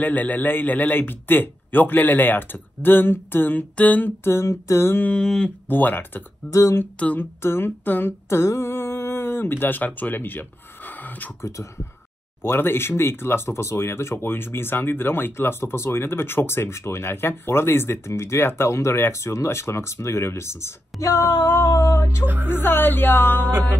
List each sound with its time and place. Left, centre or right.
0.0 s a man's voice: left
3.7 s a man's voice: left
4.2 s speech: left
4.5 s a sound: left
5.1 s a sound: centre
5.7 s a man's voice: left
6.5 s a sound: left
7.2 s speech: left
8.3 s speech: left
8.6 s a sound: left
12.4 s speech: left
14.1 s speech: left
22.2 s speech: right
22.5 s speech: left